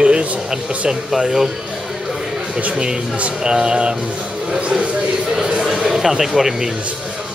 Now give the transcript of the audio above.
It is 100% bio, which means, I can't think what it means.